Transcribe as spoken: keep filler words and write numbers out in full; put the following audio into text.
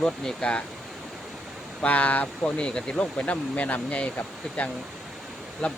ลดนี่กะ ปลาพวกนี้ก็สิลงไปน้ำแม่น้ำใหญ่ครับ คือจัง ลำ